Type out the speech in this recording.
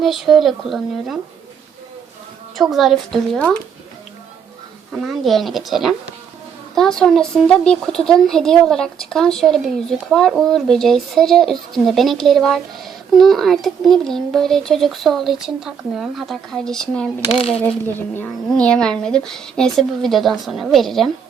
Ve şöyle kullanıyorum. Çok zarif duruyor. Hemen diğerine geçelim. Daha sonrasında bir kutudan hediye olarak çıkan şöyle bir yüzük var. Uğur böceği sarı, üstünde benekleri var. Bunu artık ne bileyim böyle çocuksu olduğu için takmıyorum. Hatta kardeşime bile verebilirim yani. Niye vermedim? Neyse, bu videodan sonra veririm.